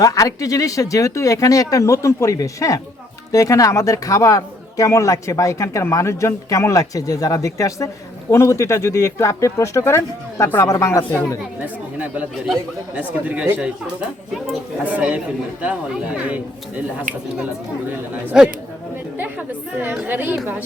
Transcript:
আরেকটি জিনিস, যেহেতু এখানে একটা নতুন পরিবেশ, হ্যাঁ, তো এখানে আমাদের খাবার কেমন লাগছে বা এখানকার মানুষজন কেমন লাগছে, যে যারা দেখতে আসছে, অনুভূতিটা যদি একটু আপনি প্রশ্ন করেন, তারপর আবার বাংলাতে বলে দিন। ناس هنا بلد غريب، ناس كتير جاية شايفك، صح؟ حاسه ايه في المرتاح ولا ايه؟ ايه اللي حاسه في البلد؟ إيه اللي انا عايز؟ مرتاحة بس غريبة.